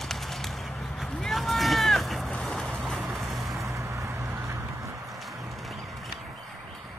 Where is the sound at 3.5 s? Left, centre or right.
Right.